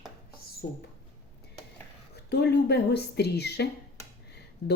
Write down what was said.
Суп. Хто любить гостріше,